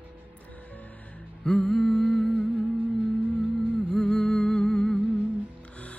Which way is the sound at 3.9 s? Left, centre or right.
Left.